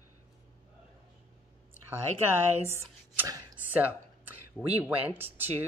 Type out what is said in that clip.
Hi guys. So we went to